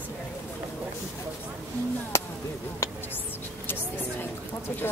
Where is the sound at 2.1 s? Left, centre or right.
Left.